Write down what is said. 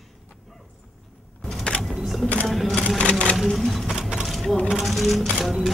Bismillahirrahmanirrahim. Wallahi.